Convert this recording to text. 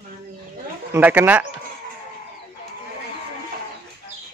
Ndak kena.